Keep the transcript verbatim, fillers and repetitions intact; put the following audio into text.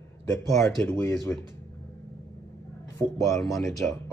They parted ways with football manager.